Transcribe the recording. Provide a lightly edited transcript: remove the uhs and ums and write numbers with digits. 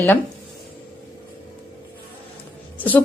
வெல்லம்.